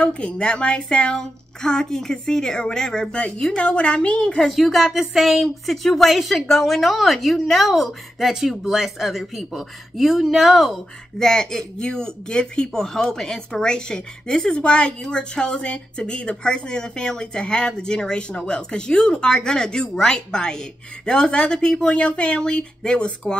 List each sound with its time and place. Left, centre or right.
0.0 s a woman's voice: centre
4.5 s speech: centre
11.2 s a woman's voice: centre
21.9 s speech: left